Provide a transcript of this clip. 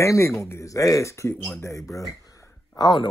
Damien gonna get his ass kicked one day, bro. I don't know.